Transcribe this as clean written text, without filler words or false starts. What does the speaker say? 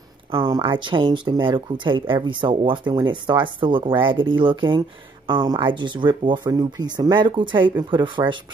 I change the medical tape every so often. When it starts to look raggedy looking, I just rip off a new piece of medical tape and put a fresh